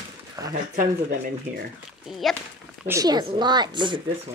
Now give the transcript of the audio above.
I have tons of them in here. Yep. She has lots. Look at this one.